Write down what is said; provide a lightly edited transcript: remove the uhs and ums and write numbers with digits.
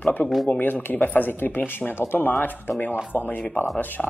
Próprio Google mesmo, que ele vai fazer aquele preenchimento automático, também é uma forma de ver palavras-chave.